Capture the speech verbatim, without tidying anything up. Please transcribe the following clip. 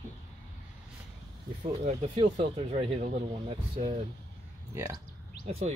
Your fu- uh, the fuel filter is right here, the little one. That's uh, Yeah. That's all you.